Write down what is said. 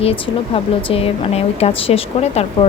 গিয়েছিল, ভাবলো যে মানে ওই কাজ শেষ করে তারপর।